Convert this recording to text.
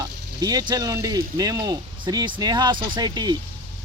BHEL నుండి మేము శ్రీ స్నేహ society.